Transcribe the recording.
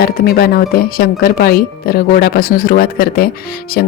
मी बनवते शंकरपाळी. तर गोडापासून सुरुवात करते.